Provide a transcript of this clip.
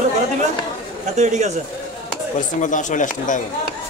করে দিবে এত ঠিক আছে। পরিশ্রম করতে আমার শরীর আসতে তাই।